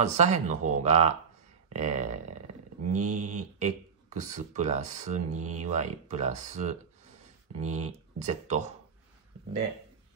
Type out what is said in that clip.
まず左辺の方が、2x プラス 2y プラス 2z で、